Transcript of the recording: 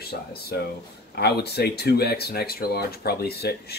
Size. So I would say 2X and extra large probably